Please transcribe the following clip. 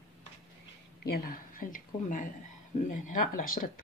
يلا خليكم مع من هنا ل10 دقائق.